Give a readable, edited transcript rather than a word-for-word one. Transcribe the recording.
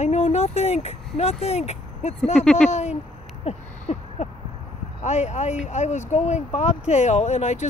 I know nothing. Nothing. It's not mine. I was going bobtail and I just